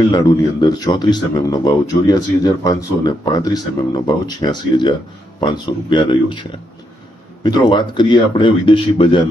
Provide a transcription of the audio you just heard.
તમિલનાડુની અંદર 34 એમએમનો ભાવ 84,500 અને 35 એમએમનો ભાવ 86,500 રૂપિયા રહ્યો છે. મિત્રો, વાત કરીએ આપણે વિદેશી બજાર.